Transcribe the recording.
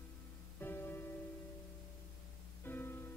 (no speech)